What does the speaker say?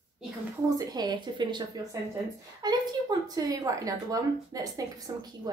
You can pause it here to finish off your sentence. And if you want to write another one, let's think of some keywords.